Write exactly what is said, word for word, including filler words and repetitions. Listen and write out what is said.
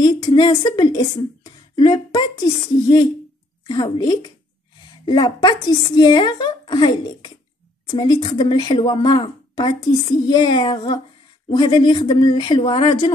تناسب الاسم. Le pâtissier هاوليك، la pâtissière هايليك، تما اللي تخدم الحلوة مرا pâtissière، وهذا اللي يخدم الحلوة راجل.